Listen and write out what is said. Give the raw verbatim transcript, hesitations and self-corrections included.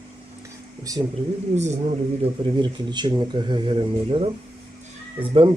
Всім привіт, друзі! Знімлю відео перевірки лічильника Гейгера Мюллера С Б М.